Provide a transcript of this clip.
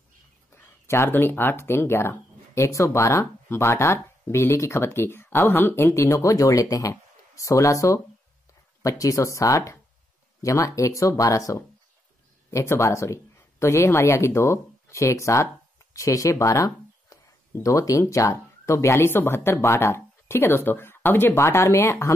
4 दूनी 8, 3 11, 112 बाट आर बिजली की खपत की। अब हम इन तीनों को जोड़ लेते हैं, 1600 2560 जमा 112 सॉरी, तो ये हमारी आ गई 2 6 1 7 6 6 12 2 3 4, तो 4272 बाट आर. ठीक है दोस्तों, अब ये बाट आर में है, हम।